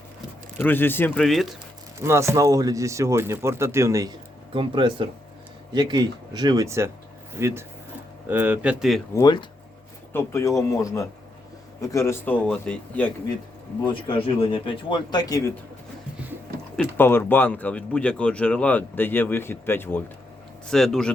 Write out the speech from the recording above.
Друзі, всім привіт! У нас на огляді сьогодні портативний компресор, який живиться від 5 вольт. Тобто його можна використовувати як від блочка живлення 5 вольт, так і від павербанка, від будь-якого джерела, де є вихід 5 вольт. Це дуже